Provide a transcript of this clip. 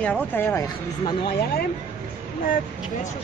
ניירות הערך בזמנו היה להם באיזשהו.